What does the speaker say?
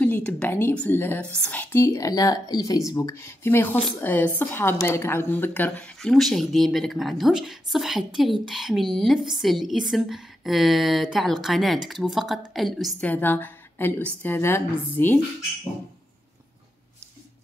اللي يتبعني في صفحتي على الفيسبوك. فيما يخص الصفحة، بالك نعاود نذكر المشاهدين بالك ما عندهمش، الصفحة تاعي تحمل نفس الاسم تاع القناة، تكتبوا فقط الأستاذة مزين.